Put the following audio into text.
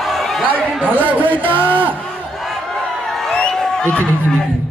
होला खोइ त। एकछिन एकछिन एकछिन।